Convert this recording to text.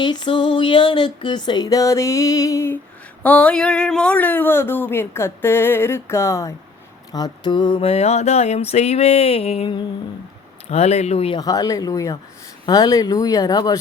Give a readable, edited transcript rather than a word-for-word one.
இயேசு எனக்கு செய்ததே. ஆயுள் முழுவதும் என் கர்த்தருக்காய் ஆத்தும ஆதாயம் செய்வேன். ஹல்லேலூயா, ஹல்லேலூயா, ஹல்லேலூயா. ரபா.